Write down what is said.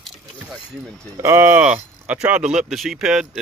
It looks like human teeth. I tried to lip the sheephead.